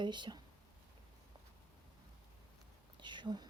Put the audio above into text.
Що?